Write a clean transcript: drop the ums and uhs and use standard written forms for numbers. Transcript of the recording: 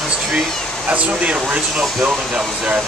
Tree. That's from the original building that was there.